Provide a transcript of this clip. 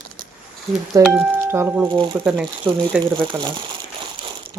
ಇಡ್ತಾಯಿದ್ದೀನಿ. ಸ್ಟಾಲ್ಗಳಿಗೆ ಹೋಗ್ಬೇಕಾದ್ರೆ ನೆಕ್ಸ್ಟು ನೀಟಾಗಿರಬೇಕಲ್ಲ.